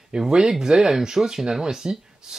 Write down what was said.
Et vous voyez que vous avez la même chose finalement ici.